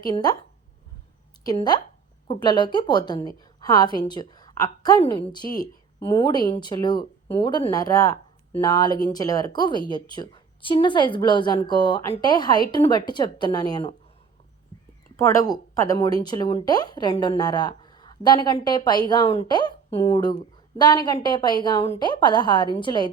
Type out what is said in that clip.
కింద కింద కుట్లలోకి పోతుంది హాఫ్ ఇంచు. అక్కడి నుంచి 3 ఇంచులు, 3.5, 4 ఇంచుల వరకు వెయ్యొచ్చు. చిన్న సైజు బ్లౌజ్ అనుకో, అంటే హైట్ని బట్టి చెప్తున్నా నేను. పొడవు 13 ఇంచులు ఉంటే 2.5, దానికంటే పైగా ఉంటే 3, దానికంటే పైగా ఉంటే 16 ఇంచులు అయితే.